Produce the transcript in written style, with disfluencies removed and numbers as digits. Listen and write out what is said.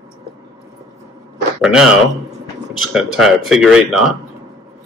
For now, I'm just going to tie a figure eight knot.